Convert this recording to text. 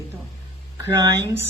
Ito. Crimes.